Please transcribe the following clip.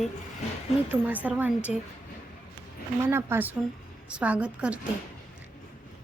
मी तुम्हा सर्वांचे मनापासून स्वागत करते.